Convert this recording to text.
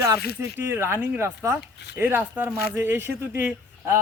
RCC একটি running রাস্তা, এই রাস্তার মাঝে এই সেতুটি।